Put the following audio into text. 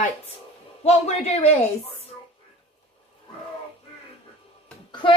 Right, what I'm going to do is create.